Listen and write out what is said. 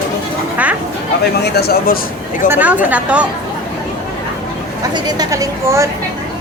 Ha? Okay, mangita sa ubos. Ikaw Tanaw sa nato. Kasi di ta kalingkod.